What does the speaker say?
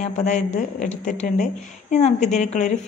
അപ്പോൾ അതാ ഇത് എടുത്തിട്ടുണ്ട്. ഇനി നമുക്കിതിലേക്കുള്ളൊരു